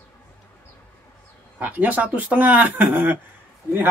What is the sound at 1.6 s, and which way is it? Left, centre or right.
Speech, right.